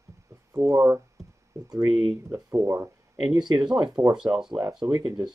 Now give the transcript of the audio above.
The 4, the 3, the 4. And you see there's only 4 cells left, so we can just